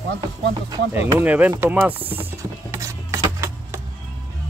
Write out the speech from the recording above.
¿Cuántos? En un evento más.